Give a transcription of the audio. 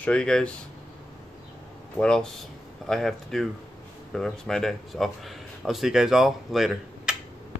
Show you guys what else I have to do for the rest of my day. So I'll see you guys all later.